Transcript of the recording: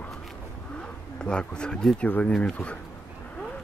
Так вот, дети за ними тут.